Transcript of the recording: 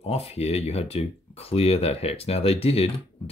off here, you had to clear that hex. Now they did